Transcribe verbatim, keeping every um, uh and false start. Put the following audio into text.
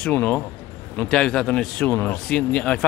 Nessuno? Non ti ha aiutato nessuno? Sì, hai fatto